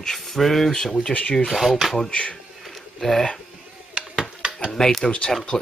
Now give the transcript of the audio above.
Through, so we just used a hole punch there and made those templates.